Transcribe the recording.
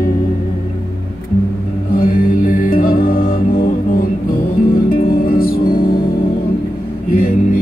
A Él le amo con todo el corazón y en mi